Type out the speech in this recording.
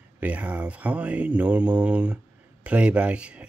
We have high, normal, playback.